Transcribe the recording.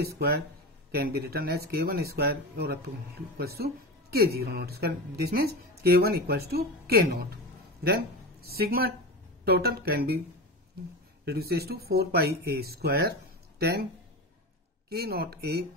Square can be written as k1 square or equals to k0 naught square. This means k1 equals to k naught. Then sigma total can be reduces to 4 pi a square tan k naught a.